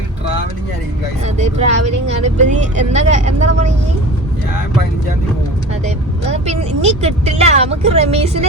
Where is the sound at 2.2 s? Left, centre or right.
Centre.